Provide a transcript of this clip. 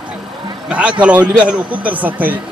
Maxaa kale oo Libaaxlow ku darsatay?